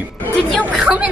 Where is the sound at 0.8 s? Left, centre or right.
Centre.